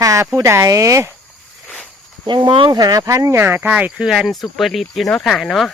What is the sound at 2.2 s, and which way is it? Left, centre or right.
Speech, right.